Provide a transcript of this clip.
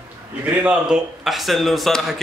ال gris nardo أحسن لون صراحة.